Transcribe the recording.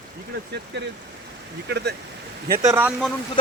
इकडे शेतकरी, इकडे तर हे तर रान म्हणून सुद्धा.